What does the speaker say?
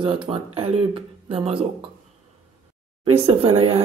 Van előbb, nem az ok. Visszafele.